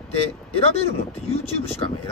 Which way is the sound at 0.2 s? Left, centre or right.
Left.